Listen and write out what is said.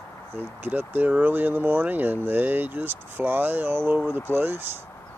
They get up there early in the morning and they just fly all over the place.